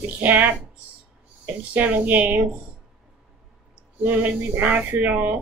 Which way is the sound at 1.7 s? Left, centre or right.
Right.